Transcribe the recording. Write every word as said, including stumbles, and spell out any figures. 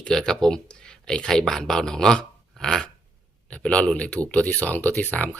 เกิดครับผม ไอ้ไข่บานเบาหนองเนาะอ่ะ เดี๋ยวไปรอลุ้นเลขถูกตัวที่สองตัวที่สาม